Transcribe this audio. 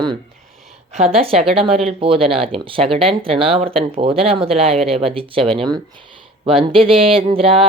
ഹതശകടമരുൾ പൂതനാദ്യം, ശകടൻ, Trinavartan, Poothana മുതലായവരെ വധിച്ചവനും വന്ദിതേന്ദ്ര.